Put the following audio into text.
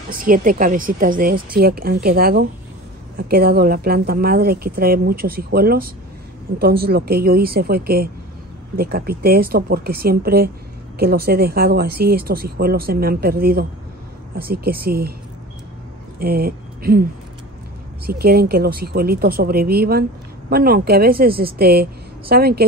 7 cabecitas de este han quedado. Ha quedado la planta madre, aquí trae muchos hijuelos. Entonces lo que yo hice fue que decapité esto, porque siempre que los he dejado así, estos hijuelos se me han perdido. Así que si quieren que los hijuelitos sobrevivan, bueno, aunque a veces saben que